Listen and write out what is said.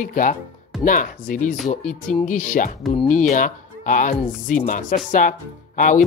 Na zilizoitingisha dunia nzima. Sasa.